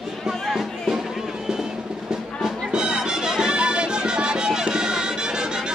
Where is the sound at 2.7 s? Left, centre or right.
Centre.